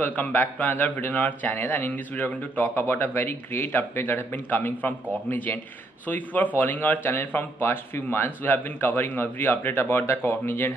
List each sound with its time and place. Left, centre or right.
0.0 s a man's voice: left